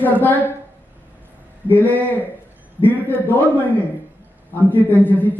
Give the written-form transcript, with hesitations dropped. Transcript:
करतायत. गेले 1.5 ते 2 महिने आमची त्यांच्याशी.